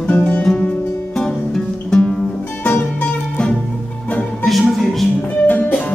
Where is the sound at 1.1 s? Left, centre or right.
Centre.